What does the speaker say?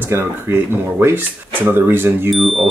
It's going to create more waste. It's another reason you